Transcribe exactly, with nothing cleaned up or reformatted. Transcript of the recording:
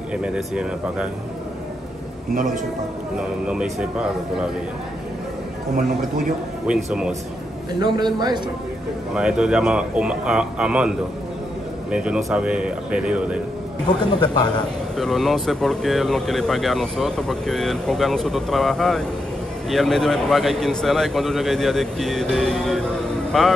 Él me decía me pagar. No lo hizo el pago. No, no me hice pago todavía. ¿Cómo el nombre tuyo? Winston Mose. ¿El nombre del maestro? El maestro se llama Amando. Yo no sabe pedido de él. ¿Y por qué no te paga? Pero no sé por qué él no quiere pagar a nosotros, porque él ponga a nosotros trabajar. Y él me dijo que paga quincena y cuando llega el día de, de pago.